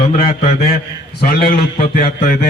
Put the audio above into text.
ತೊಂದರೆ ಆಗ್ತಾ ಇದೆ, ಸೊಳ್ಳೆಗಳು ಉತ್ಪತ್ತಿ ಆಗ್ತಾ ಇದೆ.